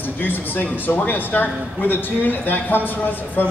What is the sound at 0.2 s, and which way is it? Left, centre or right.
Speech, left.